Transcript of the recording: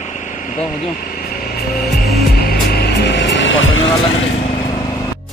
ᱫᱚ ᱦᱤᱡᱩᱜ᱾ ᱯᱷᱳᱴᱳ ᱧᱚᱜ ᱟᱞᱟᱝ ᱠᱟᱹᱴᱤᱡ᱾